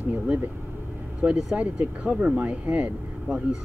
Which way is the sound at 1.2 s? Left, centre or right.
Centre.